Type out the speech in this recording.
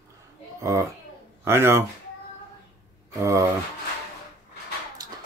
I know.